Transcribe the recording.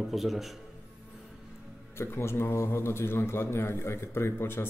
Pozeráš? Tak môžeme ho hodnotiť len kladne, aj keď prvý polčas.